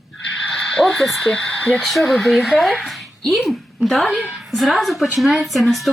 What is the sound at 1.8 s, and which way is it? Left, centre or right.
Speech, centre.